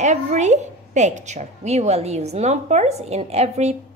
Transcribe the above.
Every picture. We will use numbers in every.